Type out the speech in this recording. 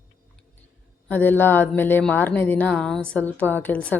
ಅದೆಲ್ಲ ಆದಮೇಲೆ ಮಾರನೇ ದಿನ ಸ್ವಲ್ಪ ಕೆಲಸ.